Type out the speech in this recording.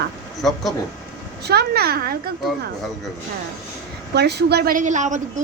সব খাবো? সব না, হালকা একটু খাও। অল্প হালকা করে। হ্যাঁ, পরে সুগার বেড়ে গেলে আমাদের।